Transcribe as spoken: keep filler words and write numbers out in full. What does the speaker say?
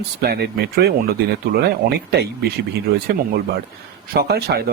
Esplanade মেট্রোয় অন্য দিনের তুলনায় অনেকটাই বেশি ভিড় রয়েছে মঙ্গলবার সকাল সাড়ে।